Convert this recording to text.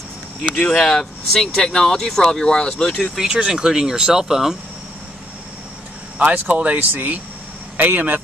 You do have sync technology for all of your wireless Bluetooth features, including your cell phone, ice cold AC, AM,